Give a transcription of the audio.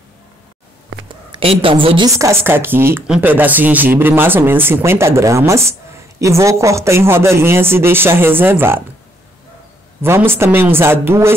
Então, vou descascar aqui um pedaço de gengibre, mais ou menos 50 gramas, e vou cortar em rodelinhas e deixar reservado. Vamos também usar duas